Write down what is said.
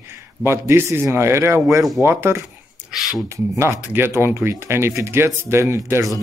But this is in an area where water should not get onto it, and if it gets, then there's a